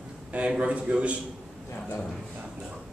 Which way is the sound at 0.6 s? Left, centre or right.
Right.